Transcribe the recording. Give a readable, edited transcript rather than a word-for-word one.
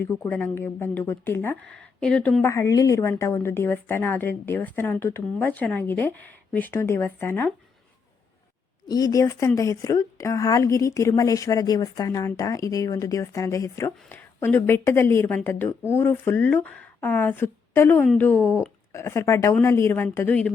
ಕೂಡ ನನಗೆ ಬಂದು ಗೊತ್ತಿಲ್ಲ. ಇದು ತುಂಬ ಹಳ್ಳಿಲಿರುವಂಥ ಒಂದು ದೇವಸ್ಥಾನ. ಆದರೆ ದೇವಸ್ಥಾನ ಅಂತೂ ತುಂಬ ಚೆನ್ನಾಗಿದೆ, ವಿಷ್ಣು ದೇವಸ್ಥಾನ. ಈ ದೇವಸ್ಥಾನದ ಹೆಸರು ಹಾಲ್ಗಿರಿ ತಿರುಮಲೇಶ್ವರ ದೇವಸ್ಥಾನ ಅಂತ ಇದೆ. ಈ ಒಂದು ದೇವಸ್ಥಾನದ ಹೆಸರು. ಒಂದು ಬೆಟ್ಟದಲ್ಲಿ ಇರುವಂಥದ್ದು. ಊರು ಫುಲ್ಲು ಸುತ್ತಲೂ ಒಂದು ಸ್ವಲ್ಪ ಡೌನಲ್ಲಿ ಇರುವಂಥದ್ದು ಇದು.